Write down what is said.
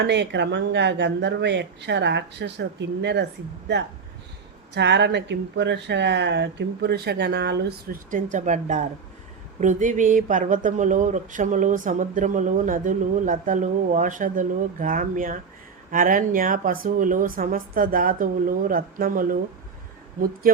అలానే క్రమంగా గంధర్వ, యక్ష, రాక్షస, కిన్నెర, సిద్ధ, చారణ, కింపురుషగణాలు సృష్టించబడ్డారు. పృథివీ, పర్వతములు, వృక్షములు, సముద్రములు, నదులు, లతలు, ఓషధులు, గ్రామ్య, అరణ్య పశువులు, సమస్త ధాతువులు, రత్నములు, ముత్యములు.